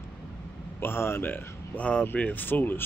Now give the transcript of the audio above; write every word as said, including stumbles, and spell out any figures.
behind that, behind being foolish.